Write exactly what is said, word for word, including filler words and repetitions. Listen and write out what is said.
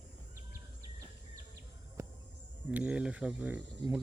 এগুলো সব।